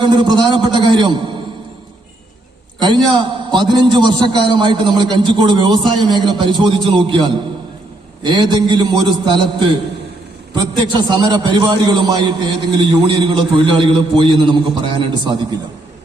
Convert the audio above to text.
ഒരു പ്രധാനപ്പെട്ട കാര്യം, കഴിഞ്ഞ 15 വർഷക്കാലമായിട്ട് നമ്മൾ കഞ്ചിക്കോട് വ്യവസായ മേഖല പരിശോധിച്ചു നോക്കിയാൽ ഏതെങ്കിലും ഒരു സ്ഥലത്ത് പ്രത്യക്ഷ സമര പരിപാടികളുമായിട്ട് ഏതെങ്കിലും യൂണിയനുകളോ തൊഴിലാളികളോ പോയി എന്ന് നമുക്ക് പറയാനായിട്ട് സാധിക്കില്ല.